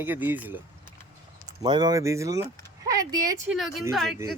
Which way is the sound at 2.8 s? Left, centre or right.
Centre.